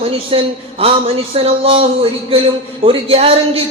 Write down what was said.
മനുഷ്യൻ, ആ മനുഷ്യൻ അള്ളാഹു ഒരിക്കലും ഒരു ഗ്യാരണ്ടി.